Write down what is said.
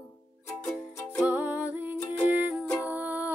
Falling in love.